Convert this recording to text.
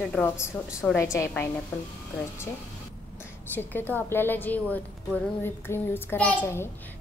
Drops सोडायचे आहे pineapple क्रशचे. शक्यतो आपल्याला जी वरून whip cream use करायची आहे.